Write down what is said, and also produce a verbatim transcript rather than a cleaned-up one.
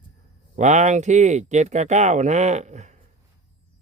วางที่เจ็ดกับเก้านะฮะ